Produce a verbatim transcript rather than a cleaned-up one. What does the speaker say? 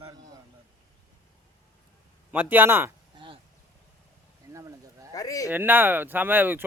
மத்தியானம் என்ன பண்ண சொல்ற? என்ன சம?